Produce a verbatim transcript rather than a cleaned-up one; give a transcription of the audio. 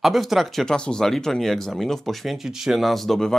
Aby w trakcie czasu zaliczeń i egzaminów poświęcić się na zdobywanie